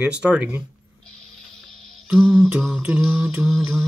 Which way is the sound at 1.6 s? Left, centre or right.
Centre.